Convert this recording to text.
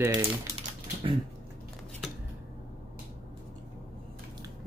Day.